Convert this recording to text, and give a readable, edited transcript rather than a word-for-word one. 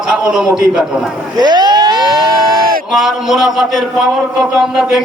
অনুমতি পেত না। তোমার মোনাজাতের পাওয়ার কত আমরা।